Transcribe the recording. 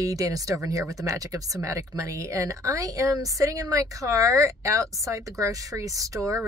Dana Stovern here with the Magic of Somatic Money, and I am sitting in my car outside the grocery store.